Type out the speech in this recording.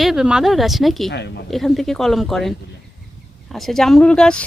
Mother গাছ নাকি? হ্যাঁ, এখান থেকে কলম করেন। আচ্ছা, জামরুল গাছ।